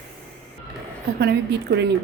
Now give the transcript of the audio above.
এখন আমি বিট করে নিব।